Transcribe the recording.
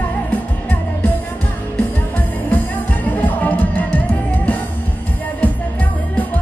อย่าได้เลยนะ แล้วมันไม่ให้นะมันยังโผล่มาเลย อย่าดึงแต่เจ้าให้รู้ว่า